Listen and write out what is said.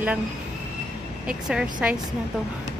Lang exercise na to.